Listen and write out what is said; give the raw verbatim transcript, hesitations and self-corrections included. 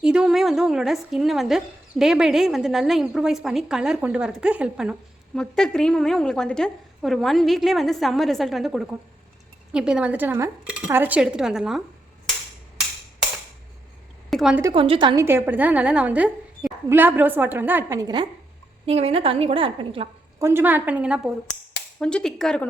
இதுவுமே வந்து உங்களோட ஸ்கின்னை வந்து day by day வந்து நல்லா இம்ப்ரூவைஸ் பண்ணி கலர் கொண்டு வரதுக்கு ஹெல்ப் பண்ணும். மொத்த க்ரீமுமே உங்களுக்கு வந்துட்டு ஒரு ஒன் வீக்லேயே வந்து செம்ம ரிசல்ட் வந்து கொடுக்கும். இப்போ இதை வந்துட்டு நம்ம அரைச்சி எடுத்துகிட்டு வந்துடலாம். இதுக்கு வந்துட்டு கொஞ்சம் தண்ணி தேவைப்படுது. அதனால் நான் வந்து குலாப் ரோஸ் வாட்டர் வந்து ஆட் பண்ணிக்கிறேன். நீங்கள் வேணால் தண்ணி கூட ஆட் பண்ணிக்கலாம். கொஞ்சமாக ஆட் பண்ணிங்கன்னா போதும். கொஞ்சம் திக்காக இருக்கணும்.